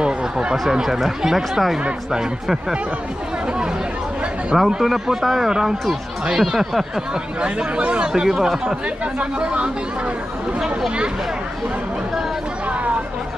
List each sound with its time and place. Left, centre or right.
0.0 s a sound: right
1.0 s a man's voice: centre
4.6 s a man's voice: centre
7.4 s speech: right
8.1 s a man's voice: centre
9.0 s speech: right